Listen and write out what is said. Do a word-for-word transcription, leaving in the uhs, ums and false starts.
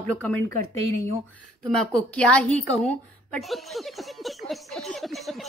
आप लोग कमेंट करते ही नहीं हो तो मैं आपको क्या ही कहूँ, बट।